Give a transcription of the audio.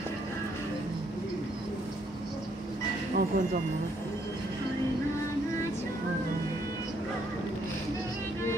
어, 그건 좀.